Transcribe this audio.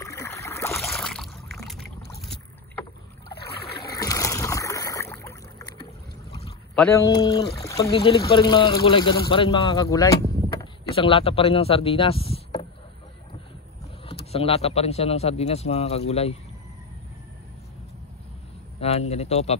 Pala yung pagdidilig pa rin mga kagulay, ganun pa rin mga kagulay. Isang lata pa rin ng sardinas. Isang lata pa rin siya ng sardinas mga kagulay. Yan, ganito.